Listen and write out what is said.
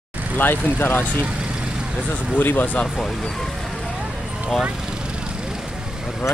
Life in Karachi, this is Bohri Bazaar for you. और